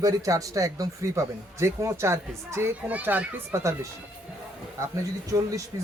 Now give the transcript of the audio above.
Delivery চার্জটা একদম free পাবেন, যে কোনো 4 পিস, যে কোনো 4 পিস বা তার বেশি। আপনি যদি 40 পিস।